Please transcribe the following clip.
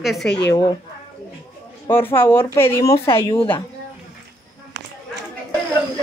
Que se llevó. Por favor, pedimos ayuda.